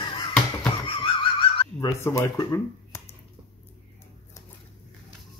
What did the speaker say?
Rest of my equipment.